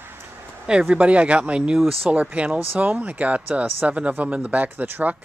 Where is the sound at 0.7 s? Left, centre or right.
Centre.